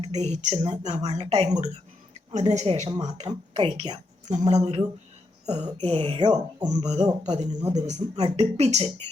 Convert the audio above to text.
ദഹിച്ചെന്ന് ഇതാവാനുള്ള time കൊടുക്കുക. അതിനുശേഷം മാത്രം കഴിക്കുക. നമ്മളതൊരു 7ഓ 9ഓ 11ഓ ദിവസം അടുപ്പിച്ച്.